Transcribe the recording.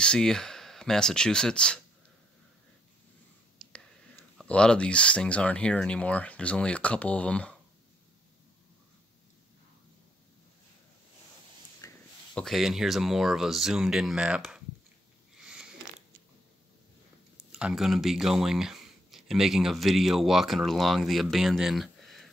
See Massachusetts. A lot of these things aren't here anymore. There's only a couple of them. Okay, and here's a more of a zoomed in map. I'm going to be going and making a video walking along the abandoned